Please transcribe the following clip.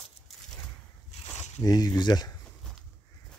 İyi güzel.